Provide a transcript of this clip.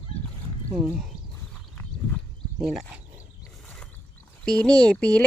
นี่ล่ะ ปีนี้ปี